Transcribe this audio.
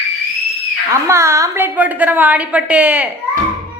அம்மா ஆம்லேட் போட்டு தரேன் வாடிப்பட்டு.